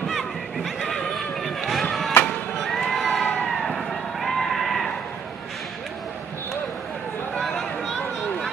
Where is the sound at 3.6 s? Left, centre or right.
Centre.